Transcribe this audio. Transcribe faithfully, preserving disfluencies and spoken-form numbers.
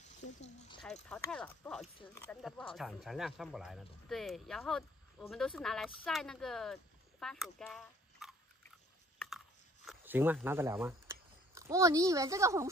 淘淘汰了，不好吃，真的不好吃。产产量上不来那种。对，然后我们都是拿来晒那个番薯干。行吗？拿得了吗？哦，你以为这个红？